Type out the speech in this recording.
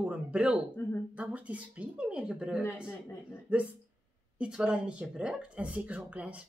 Door een bril, dan wordt die spier niet meer gebruikt. Nee. Dus iets wat je niet gebruikt, en zeker zo'n klein